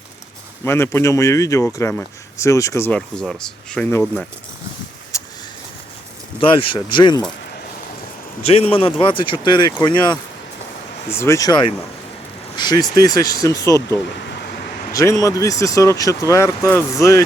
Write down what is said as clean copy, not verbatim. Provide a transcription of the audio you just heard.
У мене по ньому є відео окреме, силочка зверху зараз, ще й не одне. Далі, Джинма. Джинма на 24 коня звичайна. 6700 доларів. Джинма 244 з